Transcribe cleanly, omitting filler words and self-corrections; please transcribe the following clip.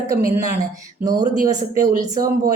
ഇന്നാണ്. 100 ദിവസത്തെ ഉത്സവം പോലെ.